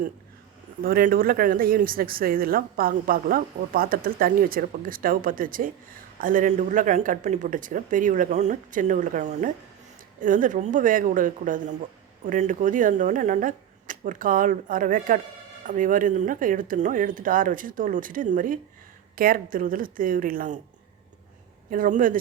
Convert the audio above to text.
ஒரு 2 உருளைக்கிழங்கு இருந்தால் ஈவினிங் ஸ்நாக்ஸ் இதெல்லாம் பார்க்கலாம். ஒரு பாத்திரத்தில் தண்ணி வச்சுக்கிறேன், ஸ்டவ் பற்ற வச்சு அதில் 2 உருளைக்கிழங்கு கட் பண்ணி போட்டு வச்சுக்கிறேன். பெரிய உருளைக்கிழங்கு ஒன்று, சின்ன உருளைக்கிழங்கு ஒன்று. இது வந்து ரொம்ப வேக விடக்கூடாது. நம்ம ஒரு 2 கொதி வந்தோடனே நல்லா ஒரு கால் அரை வேக்காடு அப்படி மாதிரி இருந்தோம்னா எடுத்துடணும். எடுத்துகிட்டு ஆற வச்சுட்டு தோல் உரிச்சிட்டு இந்த மாதிரி கேரட் திருவுதில் திருவிடலாங்க. ஏன்னா ரொம்ப.